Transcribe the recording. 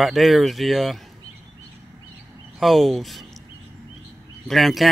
Right there is the holes. Glenn.